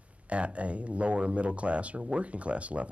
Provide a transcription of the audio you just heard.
At a lower middle class or working class level.